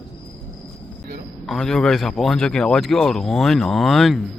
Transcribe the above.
આ જો ગાઈસ, આ પવન ચક્કી અવાજ કેવો રોન હોન.